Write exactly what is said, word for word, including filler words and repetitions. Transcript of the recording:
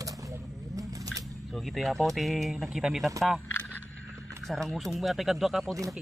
So gitu ya po ti nakita mi tata. Sarang usong mo atay kadwa ka po di.